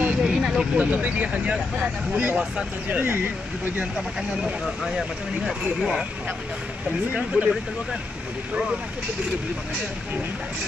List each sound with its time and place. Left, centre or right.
0.2 s vehicle: centre
0.7 s speech: right
2.3 s speech: centre
4.8 s speech: centre
7.3 s speech: right